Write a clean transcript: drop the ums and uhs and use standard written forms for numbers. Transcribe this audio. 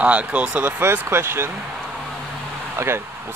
Alright, cool. So the first question, okay, we'll